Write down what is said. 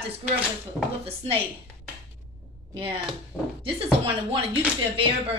This girl with a snake. Yeah. This is the one that wanted you to feel very, very